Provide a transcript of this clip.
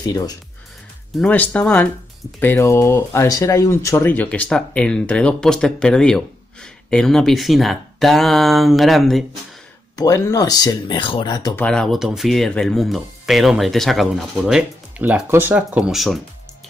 Deciros, no está mal, pero al ser ahí un chorrillo que está entre dos postes perdidos en una piscina tan grande, pues no es el mejor hato para bottom feeder del mundo. Pero hombre, te he sacado un apuro, ¿eh? Las cosas como son.